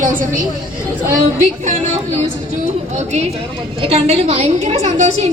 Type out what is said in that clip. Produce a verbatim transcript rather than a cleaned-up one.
Philosophy. Big fan of you too. Okay, കണ്ടതിൽ ഭയങ്കര സന്തോഷം.